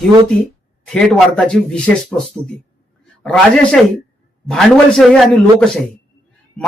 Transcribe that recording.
ही होती थेट वार्ताची विशेष प्रस्तुती. राजेशाही, भांडवलशाही आणि लोकशाही.